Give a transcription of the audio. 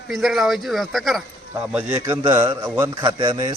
पिंजरे लावायची व्यवस्था करा. हा, म्हणजे एकंदर वन खात्याने.